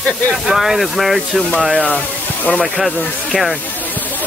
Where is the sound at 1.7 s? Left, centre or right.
Left.